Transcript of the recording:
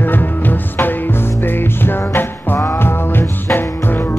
In the space station, polishing the